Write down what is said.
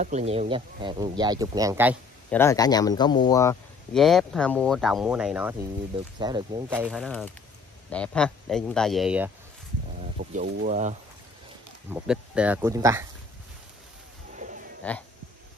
Rất là nhiều nha, hàng vài chục ngàn cây. Do đó là cả nhà mình có mua ghép ha, mua trồng, mua này nọ thì sẽ được những cây phải nó đẹp ha, để chúng ta về phục vụ mục đích của chúng ta. Đây.